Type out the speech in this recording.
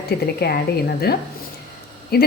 ഇതിലേക്ക് ആഡ് ചെയ്യുന്നത്.